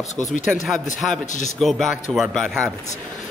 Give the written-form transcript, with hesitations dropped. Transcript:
Obstacles, we tend to have this habit to just go back to our bad habits.